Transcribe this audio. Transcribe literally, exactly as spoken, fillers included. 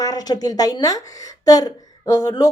महाराष्ट्रातील ताईंना. तर लोक.